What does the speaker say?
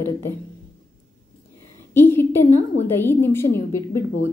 ಇರುತ್ತೆ. ಈ ಹಿಟ್ಟನ್ನು ಒಂದು 5 ನಿಮಿಷ ನೀವು ಬಿಟ್ಬಿಡ್ಬೋದು.